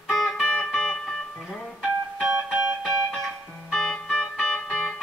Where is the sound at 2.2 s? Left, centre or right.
Centre.